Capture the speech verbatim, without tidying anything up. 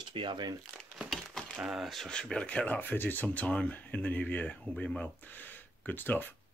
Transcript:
To be having, uh, so I should be able to get that fitted sometime in the new year, all being well. Good stuff.